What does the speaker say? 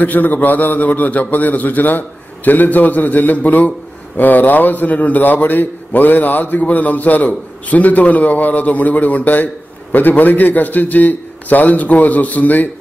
శిక్షణకు ప్రాధాన్యత ఇవ్వడం చెప్పదగిన సూచన. చెల్లించవలసిన చెల్లింపులు, రావాల్సినటువంటి రాబడి మొదలైన ఆర్థికపరమైన అంశాలు సున్నితమైన వ్యవహారాలతో ముడిపడి ఉంటాయి. ప్రతి పనికి కష్టించి సాధించుకోవాల్సి వస్తుంది.